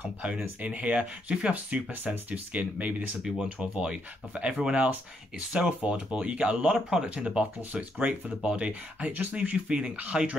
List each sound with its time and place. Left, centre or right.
0.0 s speech: right
2.3 s speech: right
3.4 s speech: right
9.1 s speech: right